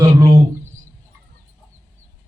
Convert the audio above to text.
సోదరులు.